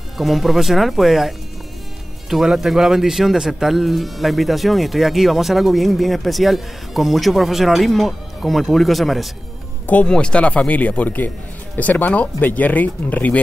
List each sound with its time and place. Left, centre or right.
0.2 s speech: centre
10.0 s a man's voice: left